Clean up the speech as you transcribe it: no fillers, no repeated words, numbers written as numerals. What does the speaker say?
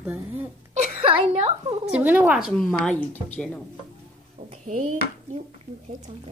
I know. So we're gonna watch my YouTube channel. Okay. You hit something.